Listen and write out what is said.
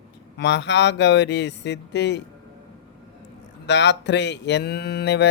മഹാഗൗരി, സിദ്ധിദാത്രി എന്നിവ.